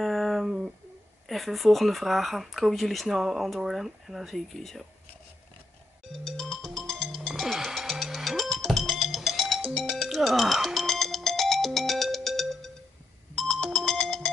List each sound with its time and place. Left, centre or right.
0.0 s a sound: centre
0.5 s a sound: centre
1.2 s speech: centre
4.6 s speech: centre
6.2 s music: centre
13.4 s ringtone: centre